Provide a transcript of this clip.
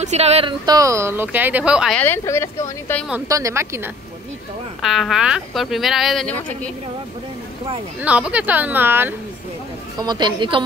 Vamos a ir a ver todo lo que hay de juego. Allá adentro, miras qué bonito, hay un montón de máquinas. Bonito, va. Ajá, por primera vez venimos aquí. No, porque están mal. Como